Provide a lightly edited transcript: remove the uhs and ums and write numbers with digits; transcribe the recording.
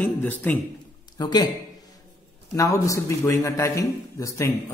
This thing. Okay. Now this will be going attacking this thing.